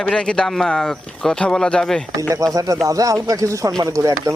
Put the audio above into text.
এটা কি দাম কথা বলা যাবে? 3,05,000 টাকা দাম আছে, হালকা কিছু সম্মান করে একদম।